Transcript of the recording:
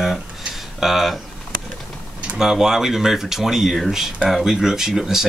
My wife, we've been married for 20 years. We grew up, she grew up in the